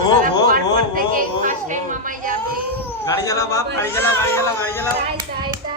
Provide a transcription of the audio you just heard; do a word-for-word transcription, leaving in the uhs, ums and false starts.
ও, ও, ও, ও, first time মামাই যাবে। গাড়ি চালাও বাপ, গাড়ি চালাও, গাড়ি চালাও, গাড়ি চালাও। তাই তাই।